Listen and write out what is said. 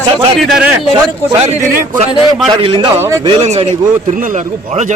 ಕೊಟ್ಟಿದ್ದಾರೆ. ಸರ್, ಇಲ್ಲಿಂದ ವೇಲಂಗಣಿಗೂ ತಿರುನಲ್ಲಾರ್ಗೂ ಬಹಳ ಜನ.